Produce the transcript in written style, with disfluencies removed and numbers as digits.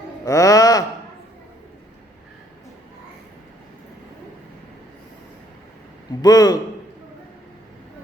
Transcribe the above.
आ. ब.